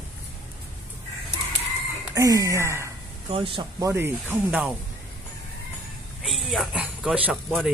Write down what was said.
Ây da, coi sọt body không đầu. Ây da, coi sọt body.